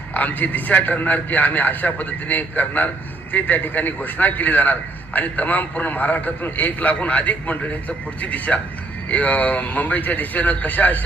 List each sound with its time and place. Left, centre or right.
0.1 s a man's voice: left